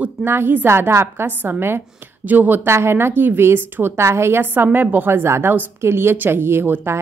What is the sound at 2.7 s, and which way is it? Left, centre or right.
Speech, right.